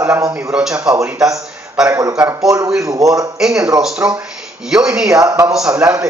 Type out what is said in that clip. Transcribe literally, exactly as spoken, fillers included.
Hablamos mis brochas favoritas para colocar polvo y rubor en el rostro y hoy día vamos a hablar de